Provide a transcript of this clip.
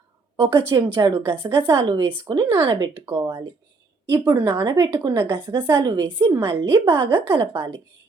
ఒక చెంచాడు గసగసాలు వేసుకుని నానబెట్టుకోవాలి. ఇప్పుడు నానబెట్టుకున్న గసగసాలు వేసి మళ్ళీ బాగా కలపాలి.